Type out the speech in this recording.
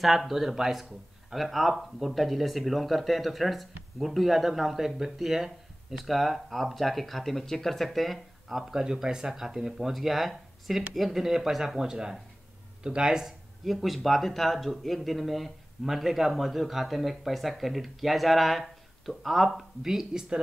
7/2022 को। अगर आप गोड्डा जिले से बिलोंग करते हैं तो फ्रेंड्स गुड्डू यादव नाम का एक व्यक्ति है, इसका आप जाके खाते में चेक कर सकते हैं, आपका जो पैसा खाते में पहुंच गया है। सिर्फ एक दिन में पैसा पहुंच रहा है। तो गाइस ये कुछ बातें था जो एक दिन में मनरेगा मजदूर खाते में पैसा क्रेडिट किया जा रहा है। तो आप भी इस तरह।